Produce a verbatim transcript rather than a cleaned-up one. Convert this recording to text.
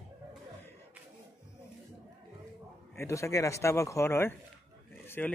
এইটো চাগে ৰাস্তা বা ঘৰ হয়।